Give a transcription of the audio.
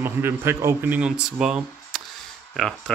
Machen wir ein Pack-Opening und zwar, ja,